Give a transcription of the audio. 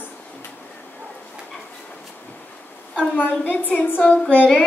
Among the tinsel glitter.